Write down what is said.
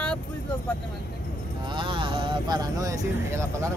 Pues los guatemaltecos. Ah, para no decir que la palabra.